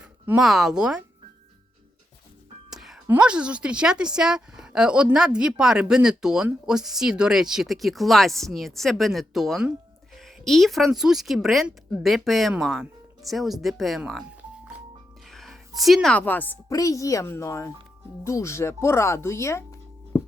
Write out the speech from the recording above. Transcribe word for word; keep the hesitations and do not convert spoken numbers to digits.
Мало. Може зустрічатися е, одна-дві пари Бенетон. Ось ці, до речі, такі класні, це Бенетон. І французький бренд Д П М А. Це ось Д П М А. Ціна вас приємно дуже порадує.